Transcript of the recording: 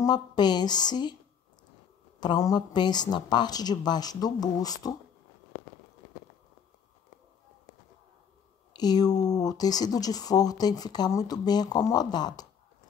Uma pence, para uma pence na parte de baixo do busto. E o tecido de forro tem que ficar muito bem acomodado.